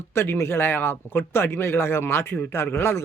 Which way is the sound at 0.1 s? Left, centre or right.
Left.